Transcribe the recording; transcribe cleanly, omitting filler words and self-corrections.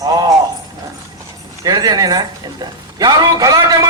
ಕೇಳಿದೆ ನೀನ? ಎಂತ? ಯಾರು ಗಲಾಟೆ.